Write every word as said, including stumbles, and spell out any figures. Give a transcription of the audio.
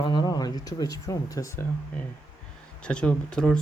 하느라 유튜브에 집중을 못했어요. 예. 자주 들어올.